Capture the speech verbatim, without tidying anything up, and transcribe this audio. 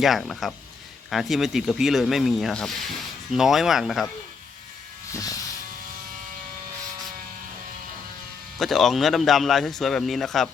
ยากนะครับ หาที่ไม่ติดกระพี้เลยไม่มีนะครับ น้อยมากนะครับ นะครับ ก็จะออกเนื้อดำๆลายสวยๆแบบนี้นะครับ